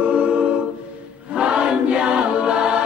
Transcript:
Hanyalah.